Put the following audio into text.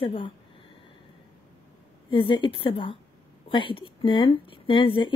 7 زائد 7، 1 2 2 زائد.